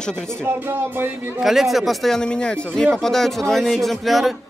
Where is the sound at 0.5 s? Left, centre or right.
Right.